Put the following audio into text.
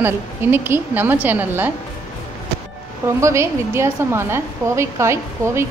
இன்னைக்கு நம்ம சேனலில் ரொம்பவே வித்தியாசமான கோவைக்காய் கோவை.